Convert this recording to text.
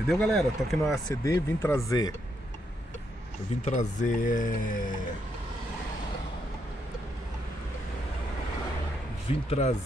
Entendeu, galera? Tô aqui no ACD, vim trazer. Eu vim trazer.